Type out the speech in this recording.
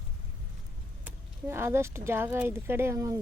ಆದಷ್ಟು ಜಾಗ ಇದ್ದ ಕಡೆ ಒಂದೊಂದು.